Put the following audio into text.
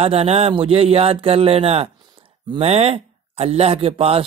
आना, मुझे याद कर लेना, मैं अल्लाह के पास।